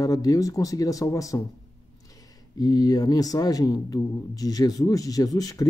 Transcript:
A Deus e conseguir a salvação. E a mensagem de Jesus Cristo,